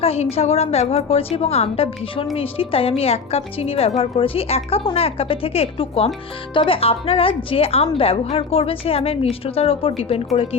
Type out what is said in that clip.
হিমসাগর আম ব্যবহার করেছি এবং আমটা ভীষণ মিষ্টি, তাই আমি 1 কাপ চিনি ব্যবহার করেছি। 1 কাপও না, 1 কাপের থেকে একটু কম। তবে আপনারা যে আম ব্যবহার করবেন সেই আমের মিষ্টতার ওপর ডিপেন্ড করে।